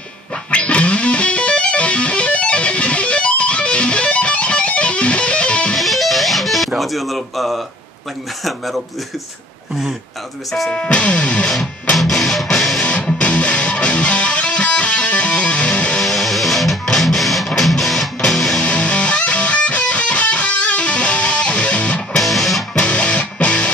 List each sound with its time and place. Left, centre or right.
0.5 s music: left
5.8 s music: centre
6.8 s speech: centre
10.7 s music: left
12.0 s music: centre
13.0 s music: left
16.0 s music: centre
18.6 s music: left
22.1 s music: centre
22.8 s music: left